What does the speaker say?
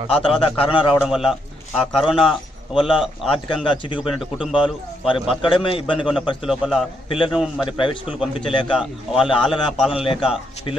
ఆ తర్వాత కరోనా రావడం వల్ల, ఆ కరోనా వల్ల ఆర్థికంగా చితికిపోయిన కుటుంబాలు వారి బతకడమే ఇబ్బందిగా ఉన్న పరిస్థితి లోపల పిల్లలను మరి ప్రైవేట్ స్కూల్ పంపించలేక, వాళ్ళ ఆలన పాలన లేక పిల్లలు.